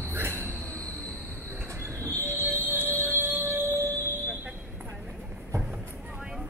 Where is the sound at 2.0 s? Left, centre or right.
Right.